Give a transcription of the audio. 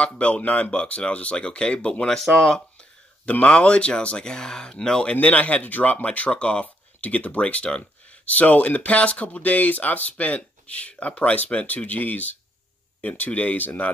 Bell, $9. And I was just like, okay. But when I saw the mileage, I was like, ah, no. And then I had to drop my truck off to get the brakes done. So in the past couple days, I probably spent 2 G's in 2 days and not